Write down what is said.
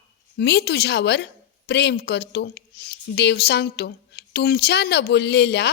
मी तुझ्यावर प्रेम करतो. देव सांगतो, तुमच्या न बोललेल्या.